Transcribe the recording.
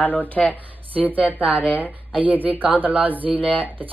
လို့ထက် ဈေးသက်သာတယ်။ အရည်အသွေးကောင်းသလောက် ဈေးလည်းတ